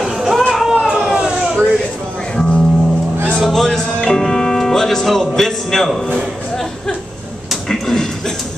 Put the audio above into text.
We'll just hold this note.